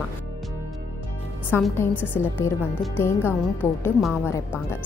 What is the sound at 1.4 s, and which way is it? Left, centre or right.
A woman's voice, centre.